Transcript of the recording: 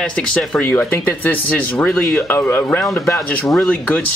Set for you. I think that this is really a roundabout, just really good.